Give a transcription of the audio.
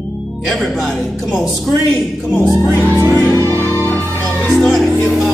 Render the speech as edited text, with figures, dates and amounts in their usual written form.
Everybody, come on, scream. Come on, scream, scream. Come on, we started hip hop.